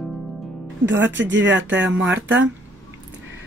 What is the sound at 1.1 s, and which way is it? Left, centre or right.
Speech, right.